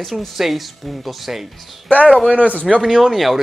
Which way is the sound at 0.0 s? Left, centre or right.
Centre.